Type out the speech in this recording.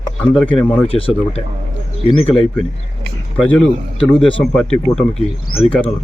అందరికీ నేను మనవి చేసేది ఒకటే, ఎన్నికలు అయిపోయినాయి. ప్రజలు తెలుగుదేశం పార్టీ కూటమికి అధికారంలో.